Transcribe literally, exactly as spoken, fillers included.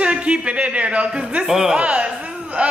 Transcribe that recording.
Should keep it in there though, because this is us. This is us.